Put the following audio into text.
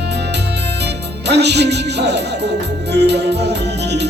당신 말고 누가.